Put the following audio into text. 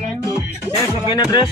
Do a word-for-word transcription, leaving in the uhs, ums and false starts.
Tres, okay na tres.